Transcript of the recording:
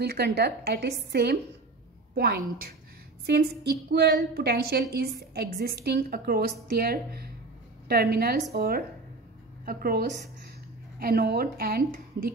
Will conduct at a same point, since equal potential is existing across their terminals or across anode and the.